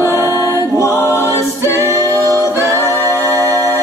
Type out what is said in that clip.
Flag was still there.